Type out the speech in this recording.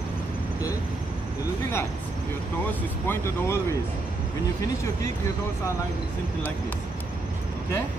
Okay, little relax. Your toes is pointed always. When you finish your kick, your toes are like simply like this. Okay?